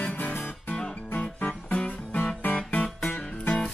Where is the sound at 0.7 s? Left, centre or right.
Centre.